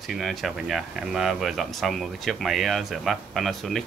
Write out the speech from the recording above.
Xin chào cả nhà, em vừa dọn xong một cái chiếc máy rửa bát Panasonic.